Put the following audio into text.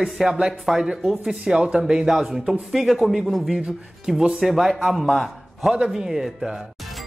Ser a Black Friday oficial também da Azul. Então fica comigo no vídeo que você vai amar. Roda a vinheta!